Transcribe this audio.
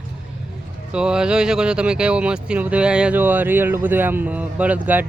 તો જોઈ શકો છો તમે કેવો મસ્તીનું બધું અહીંયા જો રિયલ બધું આમ બળદ ગાડ.